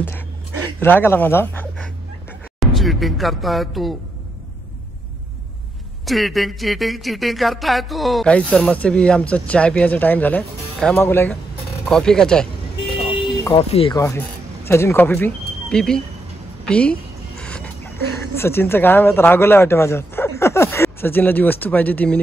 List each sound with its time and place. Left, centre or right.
0.7 s speech: centre
6.0 s a sound: centre
13.6 s a woman's voice: left; by 22.2 s centre